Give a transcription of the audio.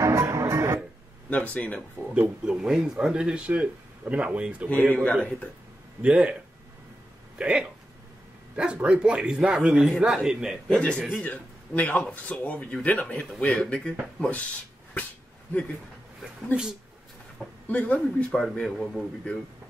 That right there. Never seen that before. The wings under his shit. I mean, not wings. The web He ain't even gotta hit the. Yeah. Damn. That's a great point. He's not hitting that. He just, nigga, I'm gonna soar over you. Then I'm gonna hit the web, nigga. I'm gonna nigga, let me be Spider-Man in one movie, dude.